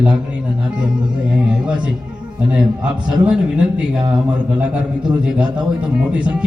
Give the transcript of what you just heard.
લાગણીના નાતે એમ બધા અહીંયા આવ્યા છે. અને આપ સર્વેને વિનંતી કે આ અમારા કલાકાર મિત્રો જે ગાતા હોય તો મોટી સંખ્યા.